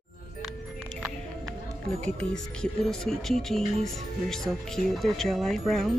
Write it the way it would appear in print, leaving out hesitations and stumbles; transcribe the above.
Look at these cute little sweet GGs. They're so cute. They're gel eye brown.